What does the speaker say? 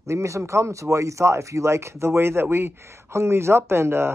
Leave me some comments of what you thought, if you like the way that we hung these up, and